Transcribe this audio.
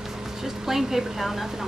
It's just plain paper towel, nothing on.